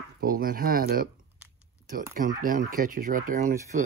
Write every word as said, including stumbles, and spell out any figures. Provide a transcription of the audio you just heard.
Pull that hide up till it comes down and catches right there on his foot.